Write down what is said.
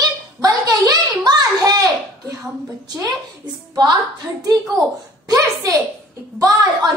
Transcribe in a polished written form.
बल्कि ये ईमान है कि हम बच्चे इस पाक धरती को फिर से इकबाल और।